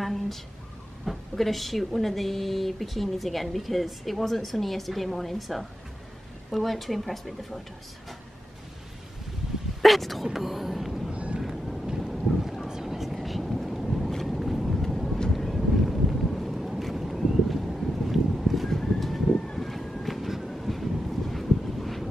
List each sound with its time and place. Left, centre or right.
0.0 s a sound: centre
1.0 s a woman's voice: centre
9.8 s speech: centre
10.2 s a sound: centre
11.1 s vehicle: right
11.3 s boat: centre
14.2 s vehicle: centre